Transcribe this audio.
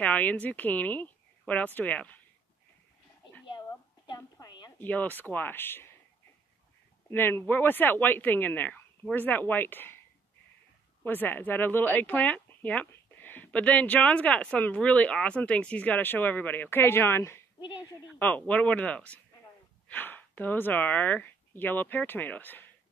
Italian zucchini. What else do we have? A yellow dumb plant. Yellow squash. And then what's that white thing in there? Where's that white? What's that? Is that a little eggplant? Yep. But then John's got some really awesome things he's got to show everybody. Okay, John? We didn't show these. Oh, what are those? I don't know. Those are yellow pear tomatoes.